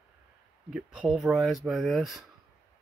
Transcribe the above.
Get pulverized by this.